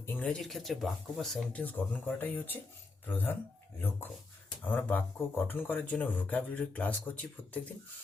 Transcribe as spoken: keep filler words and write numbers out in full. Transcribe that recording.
ইংরাজির ক্ষেত্রে বাক্য বা সেন্টেন্স গঠন করাটাই হচ্ছে প্রধান লক্ষ্য। আমরা বাক্য গঠন করার জন্য ভোকাবুলারি ক্লাস করছি প্রত্যেকদিন।